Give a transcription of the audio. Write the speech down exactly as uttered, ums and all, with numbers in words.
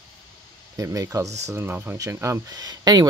It may cause a system malfunction. Um, anyway.